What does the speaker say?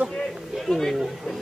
Oh.